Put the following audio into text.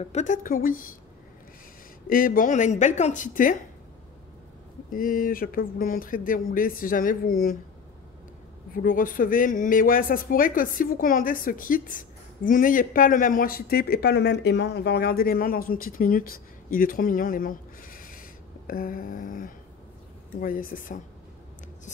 Peut-être que oui. Et bon, on a une belle quantité. Et je peux vous le montrer déroulé si jamais vous le recevez. Mais ouais, ça se pourrait que si vous commandez ce kit, vous n'ayez pas le même washi tape et pas le même aimant. On va regarder l'aimant dans une petite minute. Il est trop mignon, l'aimant. Vous voyez, c'est ça. Ce